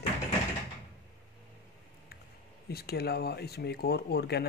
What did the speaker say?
इसके अलावा इसमें एक और ऑर्गेनल।